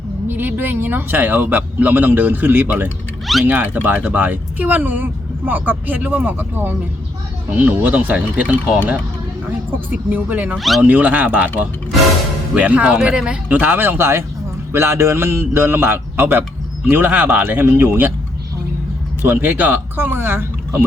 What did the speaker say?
มีลิฟต์ด้วยอย่างนี้เนาะ ใช่เอาแบบเราไม่ต้องเดินขึ้นลิฟต์เอาเลย ง่ายๆ สบายสบาย พี่ว่าหนูเหมาะกับเพชรหรือว่าเหมาะกับทองเนี่ย ของหนูก็ต้องใส่ทั้งเพชรทั้งทองแล้ว เอาให้ครบ10 นิ้วไปเลยเนาะ เอานิ้วละ5 บาทพอ แหวนทอง เท้าด้วยได้ไหม นิ้วเท้าไม่ต้องใส่ อ๋อ เวลาเดินมันเดินลำบาก เอาแบบนิ้วละ5 บาทเลยให้มันอยู่เงี้ย ส่วนเพชรก็ ข้อมืออะ ข้อมือ